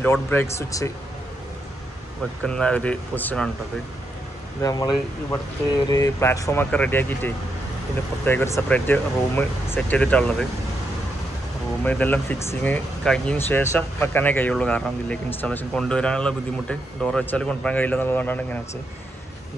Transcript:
Load break switch വെക്കുന്ന ഒരു പൊസിഷനാണ് കേട്ടത്. ഇത് നമ്മൾ ഇവിടുത്തെ ഒരു പ്ലാറ്റ്ഫോമൊക്കെ റെഡിയാക്കിയിട്ട് പിന്നെ പ്രത്യേക ഒരു separate room set ചെയ്തിട്ടുള്ളത്. റൂം ഇതെല്ലാം ഫിക്സിങ് കഴിഞ്ഞതിന് ശേഷം വെക്കാനേ കഴിയുള്ളൂ. കാരണം ഇതിലേക്ക് ഇൻസ്റ്റാളേഷൻ കൊണ്ടുവരാനുള്ള ബുദ്ധിമുട്ട്, ഡോർ വെച്ചാൽ കൊണ്ടുവരാൻ കഴിയില്ല എന്നുള്ളതുകൊണ്ടാണ് ഇങ്ങനെ വെച്ചത്.